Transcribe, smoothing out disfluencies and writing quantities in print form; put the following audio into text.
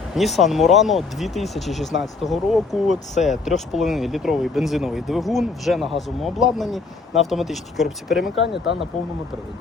Nissan Murano 2016 року, це 3,5 літровий бензиновий двигун, вже на газовому обладнанні, на автоматичній коробці перемикання та на повному приводі.